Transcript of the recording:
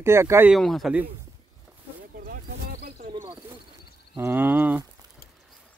Aquella calle íbamos a salir. No me acordaba que la vuelta venimos aquí. Ah.